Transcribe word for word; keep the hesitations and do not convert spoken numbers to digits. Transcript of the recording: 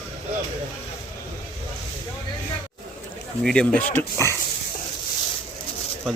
Medium best.